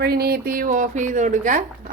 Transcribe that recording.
ഇനി തീ ഓഫ് ചെയ്ത് കൊടുക്കുക.